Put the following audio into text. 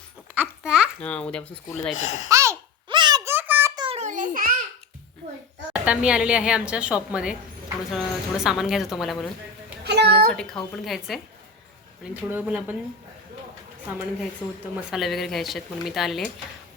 आता. हां, उद्यापासून स्कूलला जायचं होतं. माझं का तोडवलं? आता मी आलेली आहे आमच्या शॉपमध्ये. थोडंसं थोडं सामान घ्यायचं होतं मला, म्हणून मुलांसाठी खाऊ पण घ्यायचं आहे आणि थोडं मला पण सामान घ्यायचं होतं, मसाले वगैरे घ्यायचे आहेत, म्हणून मी इथं आलेले आहे.